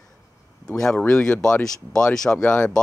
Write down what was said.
We have a really good body shop guy.